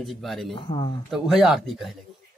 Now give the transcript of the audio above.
जी के बारे में। हाँ। तो वही आरती कहे लगी।